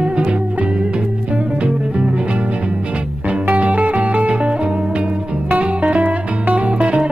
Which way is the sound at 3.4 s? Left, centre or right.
Right.